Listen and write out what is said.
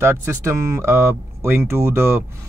Start system owing to the